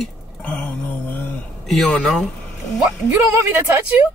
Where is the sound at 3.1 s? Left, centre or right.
Right.